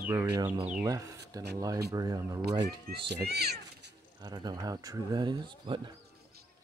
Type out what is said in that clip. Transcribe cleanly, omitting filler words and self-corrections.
Library on the left and a library on the right, he said. I don't know how true that is, but.